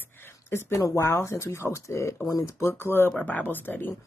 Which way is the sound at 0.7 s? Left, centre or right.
Left.